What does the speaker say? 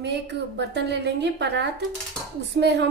हम एक बर्तन ले लेंगे, परात, उसमें हम।